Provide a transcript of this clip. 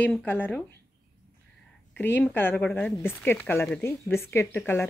Cream colour కూడా కాదు, biscuit colour. ఇది బిస్కెట్ కలర్.